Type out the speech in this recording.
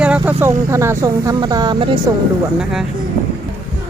เราก็ส่งขนาดส่งธรรมดาไม่ได้ส่งด่วนนะคะ